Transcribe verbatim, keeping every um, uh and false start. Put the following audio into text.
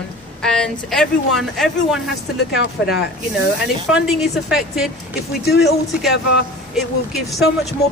And everyone, everyone has to look out for that, you know. And if funding is affected, if we do it all together, it will give so much more.